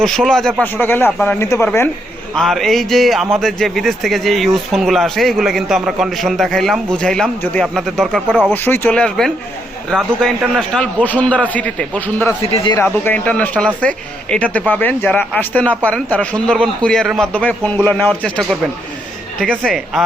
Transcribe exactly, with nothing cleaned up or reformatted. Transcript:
তো ষোলো হাজার পাঁচশো টাকা হলে আপনারা নিতে পারবেন। আর এই যে আমাদের যে বিদেশ থেকে যে ইউজ ফোনগুলো আসে, এগুলো কিন্তু আমরা কন্ডিশন দেখাইলাম, বুঝাইলাম। যদি আপনাদের দরকার পড়ে অবশ্যই চলে আসবেন রাধুকা ইন্টারন্যাশনাল বসুন্ধরা সিটিতে। বসুন্ধরা সিটি যে রাধুকা ইন্টারন্যাশনাল আছে, এটাতে পাবেন। যারা আসতে না পারেন তারা সুন্দরবন কুরিয়ারের মাধ্যমে ফোনগুলো নেওয়ার চেষ্টা করবেন, ঠিক আছে?